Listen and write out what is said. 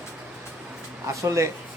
আসলে।